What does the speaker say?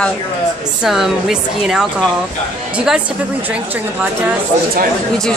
Some whiskey and alcohol. Do you guys typically drink during the podcast? All the time. You do.